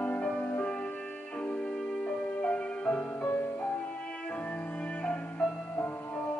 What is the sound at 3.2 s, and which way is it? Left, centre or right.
Music, left.